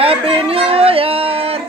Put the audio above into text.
Happy New Year.